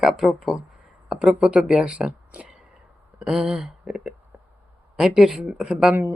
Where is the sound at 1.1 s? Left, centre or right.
Centre.